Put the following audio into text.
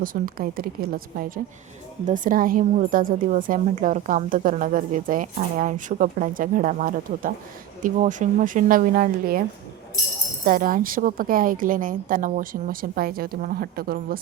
बसून काहीतरी केलंच पाहिजे. दसरा आहे, मुहूर्ताचा दिवस आहे म्हटल्यावर काम तर करणं गरजेचं आहे. आणि अंशू कपड्यांच्या घड्या मारत होता. ती वॉशिंग मशीन नवीन आणली आहे, तर अंश पप्पा काही ऐकले नाही, त्यांना वॉशिंग मशीन पाहिजे होती म्हणून हट्ट करून बसले.